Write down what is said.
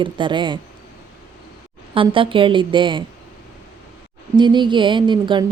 ಇರ್ತಾರೆ ಅಂತ ಕೇಳಿದ್ದೆ. ನಿನಗೆ ನಿನ್ನ ಗಂಡನ.